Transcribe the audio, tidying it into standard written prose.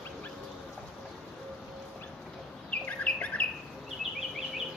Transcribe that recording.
(no speech)